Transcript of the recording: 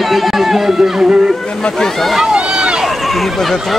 19 de nouveau. Bien marqué, ça va. Tu pas à 3.